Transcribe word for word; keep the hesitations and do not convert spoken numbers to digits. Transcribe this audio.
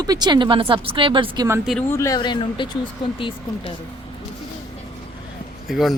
చూపించండి మన సబ్స్క్రైబర్స్కి. మన తిరువూరులో ఎవరైనా ఉంటే చూసుకొని తీసుకుంటారు. ఇదిగోండి.